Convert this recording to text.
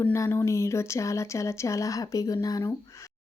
ఉన్నాను. నేను ఈరోజు చాలా చాలా చాలా హ్యాపీగా ఉన్నాను.